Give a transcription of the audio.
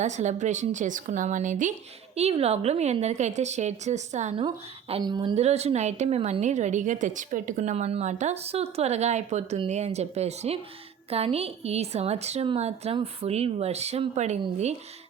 Celebration చేసుకున్నాం అనేది ఈ వ్లాగ్లో మీ అందరికీ అయితే షేర్ చేస్తాను. అండ్ ముందు రోజు నైటే మేము అన్నీ రెడీగా తెచ్చిపెట్టుకున్నాం అనమాట. సో త్వరగా అయిపోతుంది అని చెప్పేసి. కానీ ఈ సంవత్సరం మాత్రం ఫుల్ వర్షం పడింది.